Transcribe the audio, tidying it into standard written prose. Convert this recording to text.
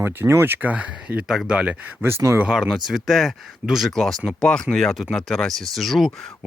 Тіньочка і так далі. Весною гарно цвіте, дуже класно пахне. Я тут на терасі сижу.